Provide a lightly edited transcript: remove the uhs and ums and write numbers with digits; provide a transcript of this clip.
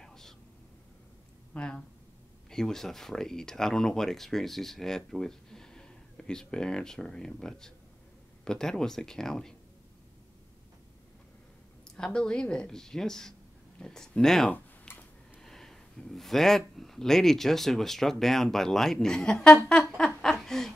House. Wow. He was afraid. I don't know what experiences he had with his parents or him, but that was the county. I believe it. Yes. Now, that Lady Justice was struck down by lightning.